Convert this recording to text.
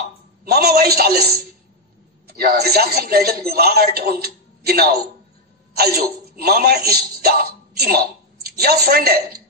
Mama weiß alles. Ja, die Sachen werden bewahrt und genau. Also, Mama ist da, immer. Ja, Freunde.